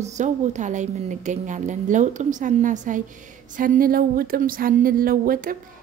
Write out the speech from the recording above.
እዛው ቦታ ላይ እንገኛለን። ለውጥም ሳናሳይ፣ ሳንለውጥም ሳንለወጥም።